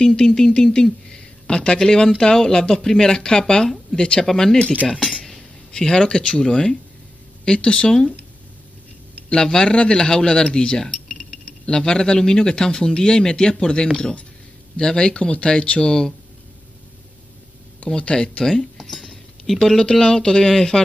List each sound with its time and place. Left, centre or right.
0.0 s a man's voice: left
4.3 s speech: centre
5.7 s a man's voice: centre
9.3 s a man's voice: left
15.8 s speech: centre
17.9 s a man's voice: left
18.4 s speech: centre
19.8 s speech: centre